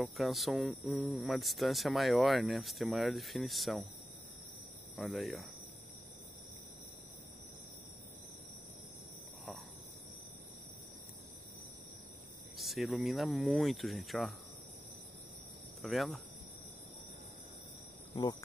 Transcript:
Alcançam uma distância maior, né? Você tem maior definição. Olha aí, ó. Ó. Você ilumina muito, gente, ó. Tá vendo?